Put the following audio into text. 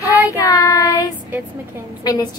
Hey guys, it's Makenzie. And it's